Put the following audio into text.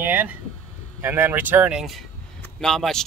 In and then returning, not much.